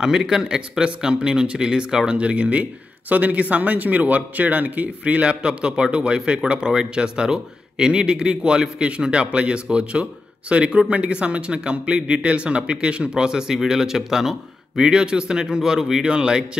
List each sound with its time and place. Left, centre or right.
0.0 s a man's voice: centre